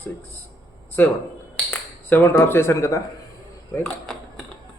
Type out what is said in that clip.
6, 7, 7 drops వేసాను కదా, right.